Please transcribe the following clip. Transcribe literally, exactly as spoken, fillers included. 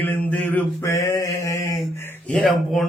விழுந்திருப்பேன். என் பொண்ணு.